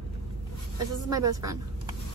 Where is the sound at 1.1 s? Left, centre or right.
Centre.